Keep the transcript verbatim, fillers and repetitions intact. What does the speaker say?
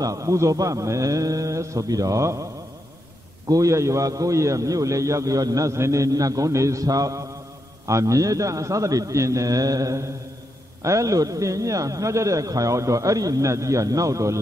ပူဇော်ပါမယ်ဆိုပြီးတော့ ကိုယ့်ရဲ့ရွာကိုယ့်ရဲ့မြို့လည်းရောက်ရော နတ်စင်တွေနတ်ကုန်းတွေဆောက် အမြဲတမ်းအစားတွေတင်တယ်။ အဲ့လိုတင်ညမြှောက်ကြတဲ့ခါရောက်တော့ အဲ့ဒီနတ်ကြီးကနောက်တော့